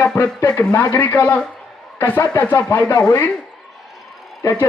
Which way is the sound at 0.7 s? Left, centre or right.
Left.